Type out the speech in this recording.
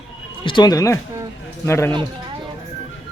ಇಷ್ಟು ತೊಗೊಂಡ್ರೇನ? ನೋಡ್ರಿ ಹಂಗಂದ್ರೆ.